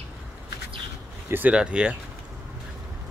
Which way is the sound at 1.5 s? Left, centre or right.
Centre.